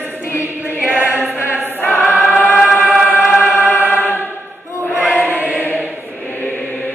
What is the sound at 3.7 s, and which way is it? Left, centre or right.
Choir, left.